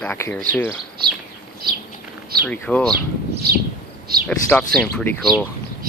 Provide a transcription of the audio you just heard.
Back here too. Pretty cool. I gotta stop saying pretty cool.